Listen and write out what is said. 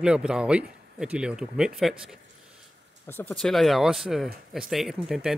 Laver bedrageri, at de laver dokumentfalsk. Og så fortæller jeg også, at staten, den danske